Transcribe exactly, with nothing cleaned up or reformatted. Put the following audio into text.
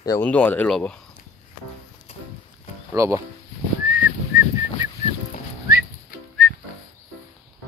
야, 운동하자. 일로 와봐. 일로 와봐.